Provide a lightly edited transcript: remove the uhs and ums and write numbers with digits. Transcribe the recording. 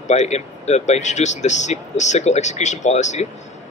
By introducing the SYCL execution policy.